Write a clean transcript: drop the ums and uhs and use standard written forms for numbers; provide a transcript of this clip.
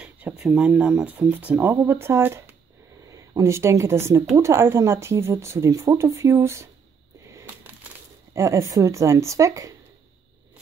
Ich habe für meinen damals 15 Euro bezahlt. Und ich denke, das ist eine gute Alternative zu dem Photofuse. Er erfüllt seinen Zweck.